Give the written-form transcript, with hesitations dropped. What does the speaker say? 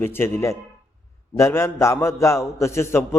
शुभेच्छा दिल्या आहेत. दरम्यान दामत गाव तसेच संपूर्ण.